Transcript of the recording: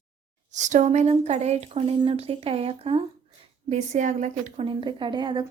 Stove ಮೇಲೆ ಒಂದು ಕಡೆ ಇಟ್ಕೊಂಡಿನಿ ನೋಡ್ರಿ, ಕೈಯಾಕ ಬಿಸಿ ಆಗ್ಲಕ್ಕ ಇಟ್ಕೊಂಡಿನಿ ರೀ ಕಡೆ. ಅದಕ್ಕೆ.